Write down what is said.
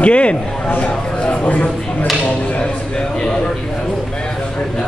Begin.